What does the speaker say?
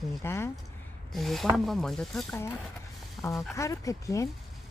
입니다. 이거 한번 먼저 털까요? 카르페티엔.